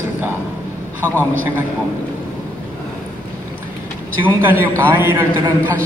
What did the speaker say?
있을까 하고 한번 생각해 봅니다. 지금까지 강의를 들은